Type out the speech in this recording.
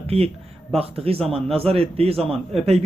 Dakik baktığı zaman, nazar ettiği zaman epey.